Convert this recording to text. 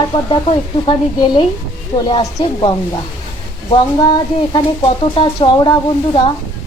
তারপর দেখো একটুখানি গেলেই চলে আসছে গঙ্গা। গঙ্গা যে এখানে কতটা চওড়া বন্ধুরা।